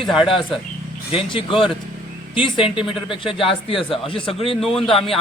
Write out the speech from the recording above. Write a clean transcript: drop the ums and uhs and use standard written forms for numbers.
झाडां आसात ज्यांची गर्थ 30 सेंटीमिटर पेक्षा जास्ती आसा, अशी सगळी नोंद आमी.